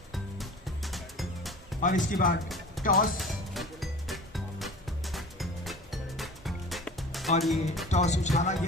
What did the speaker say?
और इसके बाद टॉस, और ये टॉस उछाला गया।